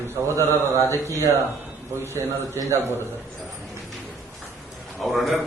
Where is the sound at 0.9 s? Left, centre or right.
Right.